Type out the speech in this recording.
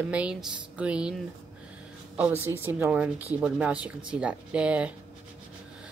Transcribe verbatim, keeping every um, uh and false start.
The main screen, obviously Sims Online keyboard and mouse, you can see that there.